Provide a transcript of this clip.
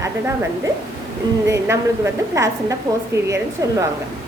அதுதான் வந்து இந்த நம்மளுக்கு வந்து பிளாசண்டா போஸ்டீரியர்னு சொல்லுவாங்க.